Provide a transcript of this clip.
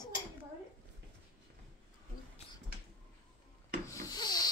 Worry about it.